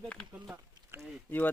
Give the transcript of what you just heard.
ಇವತ್ತು.